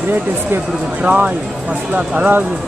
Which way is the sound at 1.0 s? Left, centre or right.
Right.